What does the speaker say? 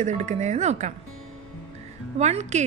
ചെയ്തെടുക്കുന്നതെന്ന് നോക്കാം. 1 kg.